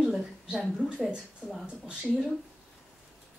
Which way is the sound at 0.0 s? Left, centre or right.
Centre.